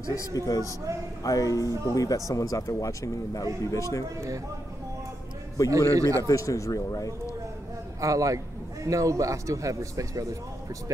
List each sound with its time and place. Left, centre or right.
0.0 s a man's voice: left
5.7 s speech: right
6.2 s speech: left
8.0 s speech: right